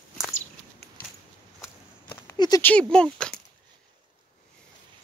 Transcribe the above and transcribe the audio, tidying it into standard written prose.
It's a chipmunk.